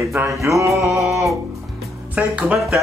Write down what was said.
Yho, seyigqiba.